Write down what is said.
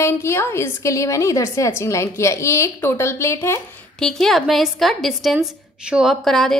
Line किया, इसके लिए मैंने इधर से हैचिंग लाइन किया। ये एक टोटल प्लेट है, ठीक है। अब मैं इसका distance show up करा देती।